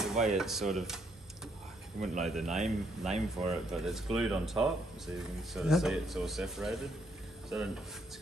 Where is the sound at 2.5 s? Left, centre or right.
Centre.